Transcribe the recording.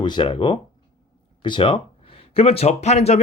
보시라고. 그쵸? 그러면 접하는 점이